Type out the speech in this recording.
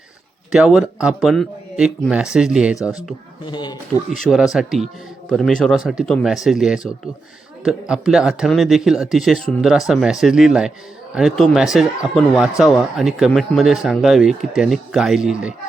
त्यावर आपण एक मॅसेज लिहायचा असतो. तो ईश्वरासाठी, परमेश्वरासाठी तो मॅसेज लिहायचा होतो. तर आपल्या अथांगने देखील अतिशय सुंदर असा मॅसेज लिहिला आहे आणि तो मॅसेज आपण वाचावा आणि कमेंटमध्ये सांगावे की त्याने काय लिहिलं आहे.